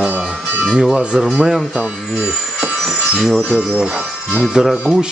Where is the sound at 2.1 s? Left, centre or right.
Right.